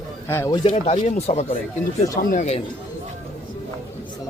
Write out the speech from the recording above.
হ্যাঁ, ওই জায়গায় দাঁড়িয়ে মুসাফা করেন, কিন্তু কেউ সামনে আগায় না।